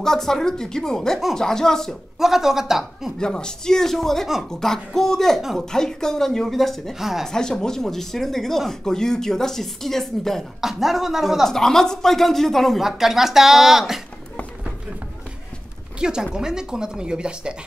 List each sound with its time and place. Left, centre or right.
0.0 s speech: centre
2.1 s speech: centre
3.2 s speech: centre
7.2 s speech: centre
10.6 s speech: centre
11.4 s speech: centre
12.8 s speech: centre
16.0 s speech: centre